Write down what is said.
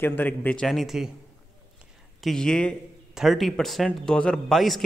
के अंदर एक बेचैनी थी कि ये 30% 2022 के।